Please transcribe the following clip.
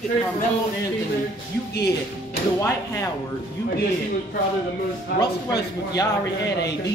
Carmelo Anthony, you get Dwight Howard, you get Russell Westbrook. Y'all already had AD.